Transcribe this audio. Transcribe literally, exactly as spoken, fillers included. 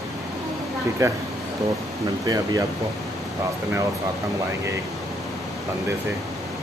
ठीक है, तो मिलते हैं अभी आपको रास्ते में और साथ में मिलाएंगे एक बंदे से।